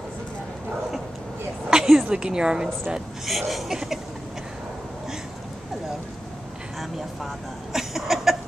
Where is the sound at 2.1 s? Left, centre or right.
Right.